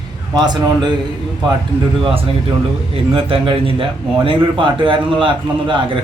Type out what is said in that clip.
വാസന കൊണ്ട്, ഈ പാട്ടിന്റെ ഒരു വാസന കിട്ടിയതുകൊണ്ട് എങ്ങും എത്താൻ കഴിഞ്ഞില്ല. മോനെങ്കിലും ഒരു പാട്ടുകാരൻ എന്നുള്ള ആക്കണം എന്നൊരു ആഗ്രഹം.